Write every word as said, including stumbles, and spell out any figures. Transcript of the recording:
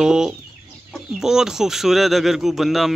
तो बहुत खूबसूरत, अगर कोई बंदा।